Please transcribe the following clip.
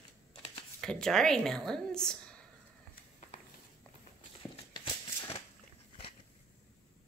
Kajari melons.